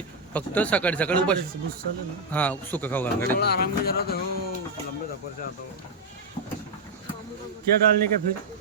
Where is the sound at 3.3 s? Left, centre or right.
Left.